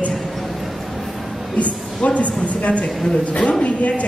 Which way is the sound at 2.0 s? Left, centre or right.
Left.